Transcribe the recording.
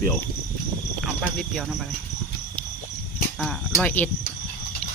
เปียว เอาบ้านพี่เปียวนะไปเลย ร้อยเอ็ด